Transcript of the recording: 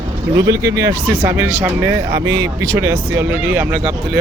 রুবেলকে নিয়ে আসছি সামির সামনে, আমি পিছনে আসছি অলরেডি। আমরা গাবতলী।